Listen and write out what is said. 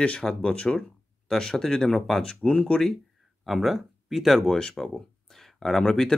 যে 7 বছর, তার সাথে যদি আমরা 5 গুণ করি, আমরা পিতার বয়স পাবো। আর আমরা পিতার